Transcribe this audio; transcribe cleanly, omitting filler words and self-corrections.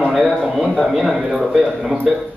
Moneda común también a nivel europeo. Tenemos que